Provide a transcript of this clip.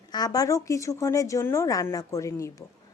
আবারও কিছুক্ষণের জন্য রান্না করে নিব।